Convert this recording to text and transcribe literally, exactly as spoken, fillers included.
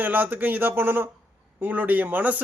எல்லாத்துக்கும் இதை பண்ணணும். உங்களுடைய மனசு.